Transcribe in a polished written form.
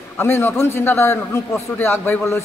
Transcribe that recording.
আমি নতুন চিন্তাধাৰাৰে নতুন প্ৰস্তুতি আগবাঢ়িব লৈছোঁ।